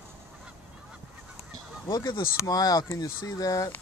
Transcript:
Look at the smile. Can you see that?